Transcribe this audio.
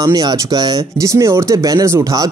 सामने आ चुका है, जिसमें औरतें बैनर्स उठा।